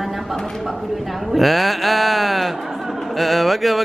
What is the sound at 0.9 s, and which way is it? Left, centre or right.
Mantra, centre.